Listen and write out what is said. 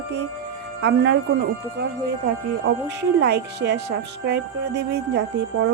আপনার কোনো উপকার হয়ে থাকে অবশ্যই like, share, subscribe করে দেবেন, যাতে।